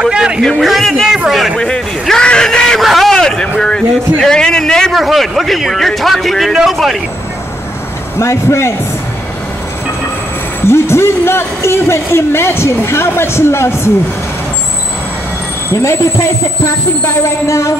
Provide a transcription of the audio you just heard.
You're in a neighborhood. Then we're idiots. You're in a neighborhood. Then we're idiots. You're in a neighborhood. Look at you. You're talking to nobody. My friends, you do not even imagine how much he loves you. You may be passing by right now.